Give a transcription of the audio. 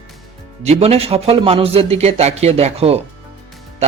জীবনে সফল মানুষদের দিকে তাকিয়ে দেখো।